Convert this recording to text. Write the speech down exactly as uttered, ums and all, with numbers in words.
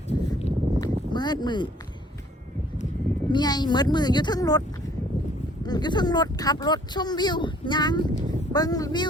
เมิดมือ เมียเมิดมืออยู่ทั้งรถ อืมอยู่ทั้งรถขับรถชมวิวย่างเบิ่งวิว.